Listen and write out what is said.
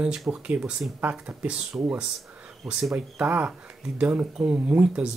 Porque você impacta pessoas, você vai estar lidando com muitas